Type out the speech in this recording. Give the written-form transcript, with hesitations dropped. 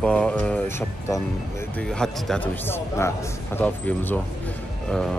Aber ich habe dann, der hatte nichts. Na, hat aufgegeben so.